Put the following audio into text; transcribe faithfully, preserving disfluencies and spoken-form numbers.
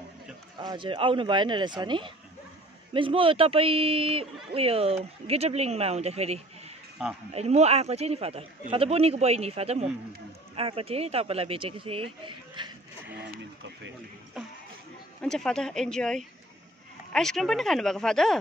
हजुर, आउनु भएन रहेछ नि। मिन्स म तपाईँ उयो गेटअपलिङमा आउँदाखेरि होइन, म आएको थिएँ नि फादर। फादर बोनीको बहिनी फादर, म आएको थिएँ, तपाईँलाई भेटेको थिएँ। हुन्छ father, enjoy. Ice cream पनि खानुभएको फादर?